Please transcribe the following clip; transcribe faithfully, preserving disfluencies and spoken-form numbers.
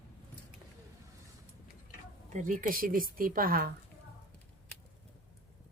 तरी कशी दिसती पहा.